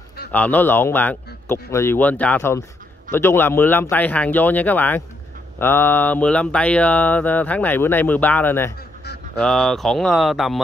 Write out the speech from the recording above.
Nói lộn bạn, cục là gì quên cha thôi. Nói chung là 15 tây hàng vô nha các bạn. 15 tây tháng này, bữa nay 13 rồi nè. Khoảng tầm.